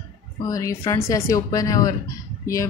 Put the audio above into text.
और ये फ्रंट से ऐसे ओपन है और ये।